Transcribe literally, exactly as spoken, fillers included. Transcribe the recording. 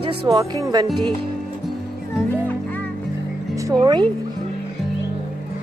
Just walking, Bunty. Sorry?